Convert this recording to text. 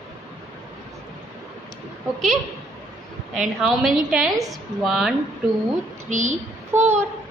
Okay. And how many tens? 1, 2, 3, 4.